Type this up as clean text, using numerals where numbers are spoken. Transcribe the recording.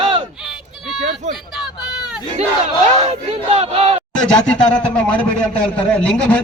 ಜಾತಿ ತಾರತಮ್ಯ ಮಾಡಬೇಡಿ ಅಂತ ಹೇಳ್ತಾರೆ. ಲಿಂಗ.